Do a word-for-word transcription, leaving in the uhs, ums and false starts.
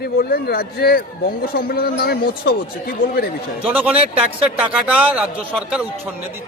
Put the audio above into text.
আপনি বললেন রাজ্যে বঙ্গ সম্মেলনের নামে মহোৎসব হচ্ছে, কি বলবেন এই বিষয়ে? জনগণের ট্যাক্সের টাকাটা রাজ্য সরকার উচ্ছন্নে দিচ্ছে।